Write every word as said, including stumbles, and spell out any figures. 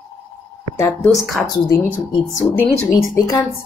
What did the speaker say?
That those cattle, they need to eat. So they need to eat. They can't.